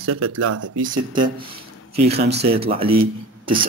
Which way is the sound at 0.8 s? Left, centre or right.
Centre.